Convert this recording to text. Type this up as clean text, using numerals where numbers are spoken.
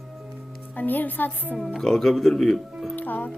Hani yarım saat ısın bunu. Kalkabilir miyim? Kalk.